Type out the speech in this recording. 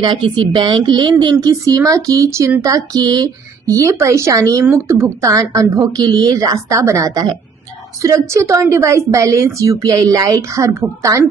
बिना किसी बैंक लेन देन की सीमा की चिंता किए ये परेशानी मुक्त भुगतान अनुभव के लिए रास्ता बनाता है। सुरक्षित on device balance UPI Lite हर भुगतान।